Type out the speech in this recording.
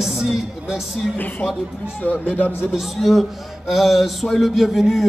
Merci, merci une fois de plus, mesdames et messieurs. Soyez le bienvenu.